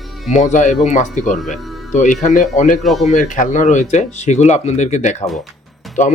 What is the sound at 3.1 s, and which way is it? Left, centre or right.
Speech, left.